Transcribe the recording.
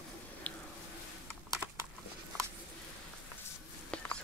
Just